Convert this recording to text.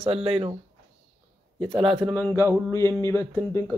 መጸለይ ነው። የጠላትን መንጋ ሁሉ የሚበትን ድንቅ